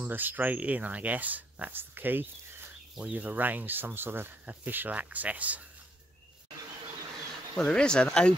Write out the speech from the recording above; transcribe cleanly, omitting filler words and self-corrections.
Wander straight in, I guess. That's the key. Or you've arranged some sort of official access. Well, there is an